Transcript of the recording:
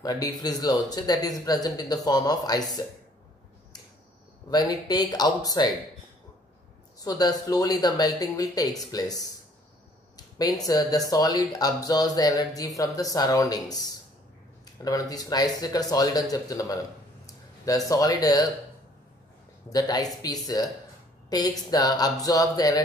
Deep ఫ్రిడ్జ్లో ఉంచి, that is present in the form of ice. When it take outside, so the slowly the melting will takes place. Means the solid absorbs the energy from the surroundings. అంటే మనం తీసుకున్న ice ఇక్కడ solid అని చెప్తున్నాం మనం. The solid, that ice piece takes the absorb the energy.